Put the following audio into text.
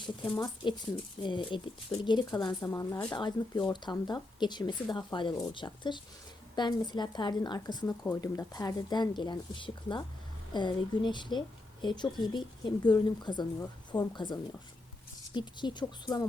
Temas edip böyle geri kalan zamanlarda aydınlık bir ortamda geçirmesi daha faydalı olacaktır. Ben mesela perdenin arkasına koyduğumda perdeden gelen ışıkla ve güneşle çok iyi bir hem görünüm kazanıyor, form kazanıyor. Bitkiyi çok sulamamak.